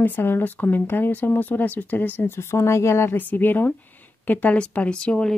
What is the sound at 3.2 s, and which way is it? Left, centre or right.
Speech, left.